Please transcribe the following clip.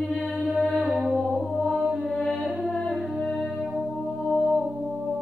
Deo meo.